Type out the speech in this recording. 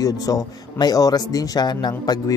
So may oras din siya ng pagwi.